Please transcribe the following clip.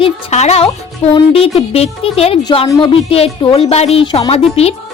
ছাড়াও পণ্ডিত ব্যক্তিদের জন্মভিটে, টোলবাড়ি, সমাধিপীঠ।